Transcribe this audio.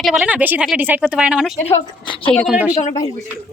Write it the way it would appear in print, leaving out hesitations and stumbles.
বলে না, বেশি থাকলে ডিসাইড করতে পারে না মানুষ, সেই রকম দর্শক। আমরা বাইরে।